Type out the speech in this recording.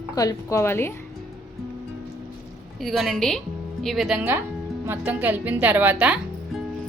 కలుపుకోవాలి. ఇదిగోనండి, ఈ విధంగా మొత్తం కలిపిన తర్వాత.